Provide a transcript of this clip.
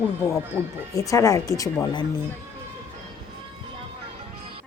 অপূর্ব অপূর্ব, এছাড়া আর কিছু বলার নেই।